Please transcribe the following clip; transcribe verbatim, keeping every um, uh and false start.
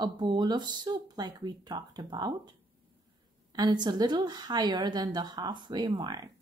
A bowl of soup like we talked about, and it's a little higher than the halfway mark.